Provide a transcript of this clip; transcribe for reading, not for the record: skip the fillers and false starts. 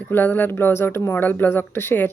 Colour blouse ఒకటి, model blouse ఒకటి share.